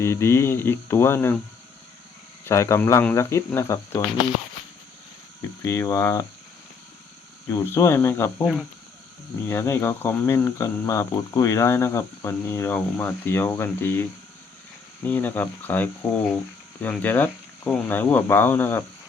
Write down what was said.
ดีๆอีกตัวหนึ่ง ใช้กำลังสักนิดนะครับ ตัวนี้ พี่ๆว่า อยู่สวยไหมครับผม มีอะไรก็คอมเมนต์กันมาพูดคุยได้นะครับ วันนี้เรามาเที่ยวกันที่ นี่นะครับขายโค เรื่องจรัสโค้งไหนหัวเบานะครับ